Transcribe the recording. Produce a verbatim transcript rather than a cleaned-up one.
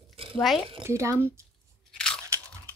Right? Too dumb.